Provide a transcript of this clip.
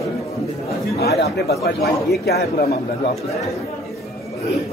आज आपने बसपा ज्वाइन किए, क्या है पूरा मामला जो आपको?